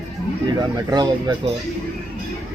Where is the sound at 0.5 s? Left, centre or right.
Centre.